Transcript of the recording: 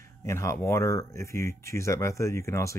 in hot water. If you choose that method, you can also